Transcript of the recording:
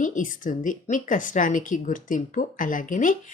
ఇస్తుంది. మీ కష్టానికి గుర్తింపు, అలాగనే.